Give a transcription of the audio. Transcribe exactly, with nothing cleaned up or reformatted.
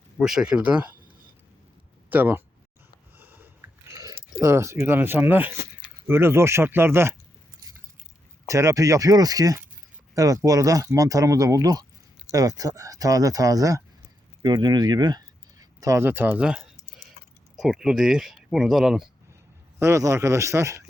Bu şekilde devam. Evet güzel insanlar. Öyle zor şartlarda terapi yapıyoruz ki. Evet, bu arada mantarımızı da bulduk. Evet, taze taze. Gördüğünüz gibi taze taze. Kurtlu değil. Bunu da alalım. Evet arkadaşlar.